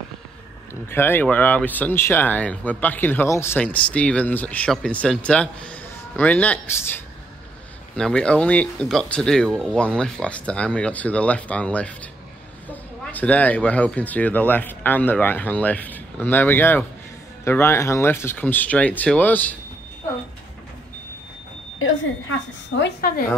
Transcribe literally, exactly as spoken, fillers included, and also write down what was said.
Okay, where are we, sunshine? We're back in Hull, Saint Stephen's Shopping Centre. And we're in Next. Now, we only got to do one lift last time. We got to the left-hand lift. Today, we're hoping to do the left and the right-hand lift. And there we go. The right-hand lift has come straight to us. Oh. It doesn't have a choice, has it?